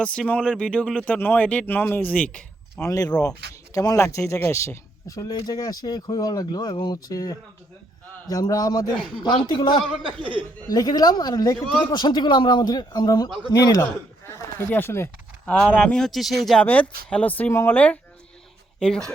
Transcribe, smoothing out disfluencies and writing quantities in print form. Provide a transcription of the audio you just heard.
শ্রীমঙ্গলের ভিডিওগুলো তো no edit, no music, only raw. কেমন লাগছে এই জায়গায় এসে? আসলে এই জায়গায় এসে খুবই ভালো লাগলো এবং হচ্ছে যে আমরা আমাদের ক্লান্তিগুলো লিখে দিলাম আর লেখে থেকে প্রশান্তিগুলো আমরা নিয়ে নিলাম। এটি আসলে। আর আমি হচ্ছি সেই জাবেদ, হ্যালো শ্রীমঙ্গলের। এই।